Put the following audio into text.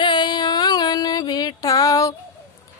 आंगन बिठाओ।